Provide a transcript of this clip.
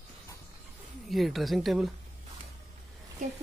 ये dressing table.